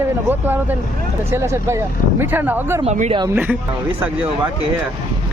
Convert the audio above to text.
એને ગોતવાનો હતો ને, એટલે છેલ્લે શેઠ ભાઈ મીઠાના અગરમાં મળ્યા અમને. 20 જેવું બાકી છે.